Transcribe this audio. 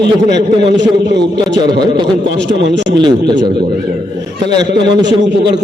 যখন একটা মানুষের উপরে অত্যাচার হয় তখন পাঁচটা মানুষ মিলে অত্যাচার করে। তাহলে একটা মানুষের উপকার।